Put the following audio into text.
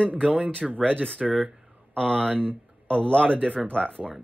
Going to register on a lot of different platforms.